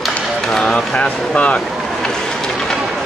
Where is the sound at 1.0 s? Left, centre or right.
Left.